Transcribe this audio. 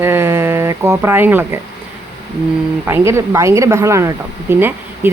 കോപ്രായങ്ങളൊക്കെ. ഭയങ്കര ഭയങ്കര ബഹളമാണ് കേട്ടോ. പിന്നെ.